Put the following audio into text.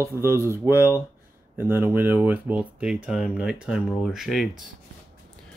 Both of those as well, and then a window with both daytime, nighttime roller shades.